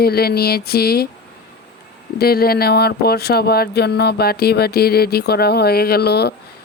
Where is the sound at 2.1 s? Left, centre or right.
Left.